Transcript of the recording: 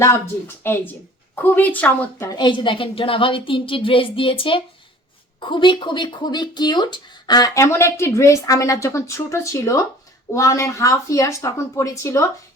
Loved it. এই যে খুবই চমৎকার। এই যে দেখেন ডোনা ভাবি তিনটি ড্রেস দিয়েছে, খুবই খুবই খুবই কিউট। এমন একটি ড্রেস আমেনাত যখন ছোট ছিল, 1.5 ইয়ার্স, তখন পরেছিল।